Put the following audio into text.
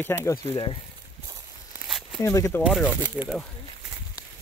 I can't go through there. And look at the water over here though.